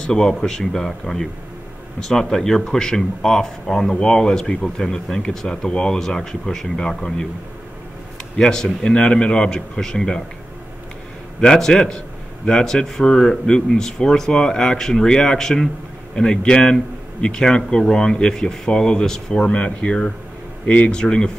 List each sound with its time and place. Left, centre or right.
0.0 s speech: centre
8.4 s speech: centre
11.4 s speech: centre